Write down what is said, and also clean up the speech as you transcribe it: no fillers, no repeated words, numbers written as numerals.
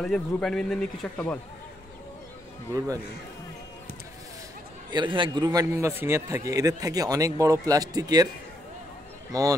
কলেজের গ্রুপ অ্যাডমিনদের নিয়ে কিছু একটা বল। গ্রুপ অ্যাডমিন, এরা যারা গ্রুপ অ্যাডমিন বা সিনিয়র থাকে, এদের থাকে অনেক বড় প্লাস্টিকের মন।